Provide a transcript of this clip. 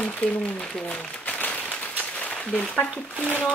Contenuto del pacchettino.